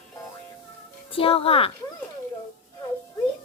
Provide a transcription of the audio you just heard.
티어가.